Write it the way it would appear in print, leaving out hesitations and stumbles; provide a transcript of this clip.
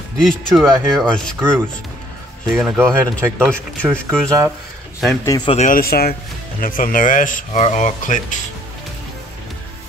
These two right here are screws. So you're gonna go ahead and take those two screws out. Same thing for the other side. And then from the rest are all clips.